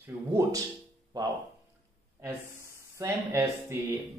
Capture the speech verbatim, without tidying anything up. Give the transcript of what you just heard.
To wood. Well, as same as the